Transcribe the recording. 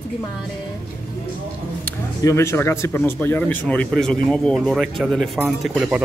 Di mare. Io invece, ragazzi, per non sbagliare mi sono ripreso di nuovo l'orecchia d'elefante con le patate.